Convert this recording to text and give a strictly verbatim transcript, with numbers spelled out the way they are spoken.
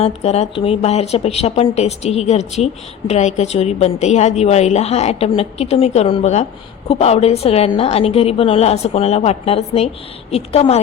करा तुम्ही, बाहेरच्यापेक्षा पण टेस्टी ही घरची ड्राय कचोरी बनते. ह्या दिवाळीला हा आयटम नक्की तुम्ही करून बघा, खूप आवडेल सगळ्यांना आणि घरी बनवला असं कोणाला वाटणारच नाही इतका.